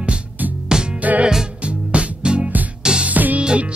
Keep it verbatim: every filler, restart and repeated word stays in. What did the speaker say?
Yeah. To see.